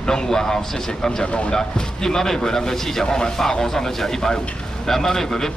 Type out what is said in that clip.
拢有啊吼，谢谢，感谢各位来。你毋捌买过，人家试食看觅，150送欲食150，来毋捌买过欲。